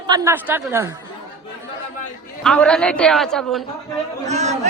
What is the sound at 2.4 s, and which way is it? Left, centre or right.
A woman's voice, centre.